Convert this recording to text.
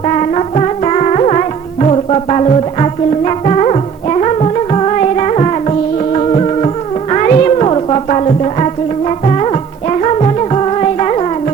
পাতায় মোর কপালত আছিল নেকা এহা মন হয় রাহানি। আরে মোর কপালত আছিল নেকা এহা মন হয় রাহানি।